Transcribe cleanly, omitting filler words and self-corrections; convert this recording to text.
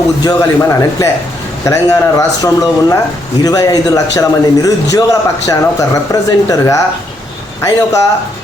ఉద్యోగాలు ఇవ్వమని అనట్లే. తెలంగాణ రాష్ట్రంలో ఉన్న 25 లక్షల మంది నిరుద్యోగుల పక్షాన ఒక రిప్రజెంటర్గా ఆయన ఒక